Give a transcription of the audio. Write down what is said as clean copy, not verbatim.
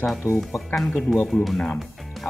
1 pekan ke-26.